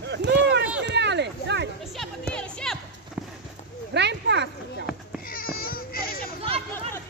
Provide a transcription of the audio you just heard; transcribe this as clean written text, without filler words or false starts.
Ну, растеряли! Дай. Граємо пас хоча б.